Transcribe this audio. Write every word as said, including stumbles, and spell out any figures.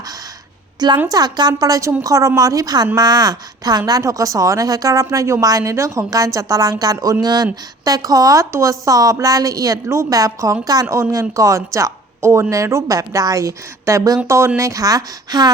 หลังจากการประชุมครม.ที่ผ่านมาทางด้านธกสนะคะก็รับนโยบายในเรื่องของการจัดตารางการโอนเงินแต่ขอตรวจสอบรายละเอียดรูปแบบของการโอนเงินก่อนจะโอนในรูปแบบใดแต่เบื้องต้นนะคะหาก